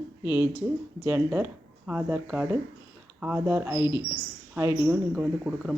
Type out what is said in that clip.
Age, gender, Aadhaar card, Aadhaar ஐடியும் நீங்கள் வந்து கொடுக்குற.